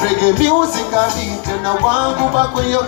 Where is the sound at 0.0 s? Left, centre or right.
Right.